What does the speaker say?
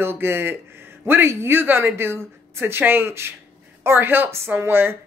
Good? What are you going to do to change or help someone